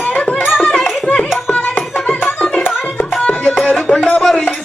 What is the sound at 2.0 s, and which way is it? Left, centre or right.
Music, left.